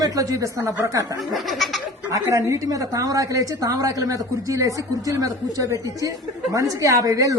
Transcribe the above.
చూపిస్తున్న బుర్రకథ. అక్కడ నీటి మీద తామరాకులేసి, తామరాకుల మీద కుర్చీలేసి, కుర్చీల మీద కూర్చోబెట్టించి మనిషికి 50,000.